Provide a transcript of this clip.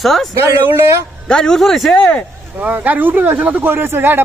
গাড়িটা উল্টে। গাড়ি উঠে রয়েছে। গাড়ি উপরে রয়েছে না তো কই রয়েছে গাড়িটা?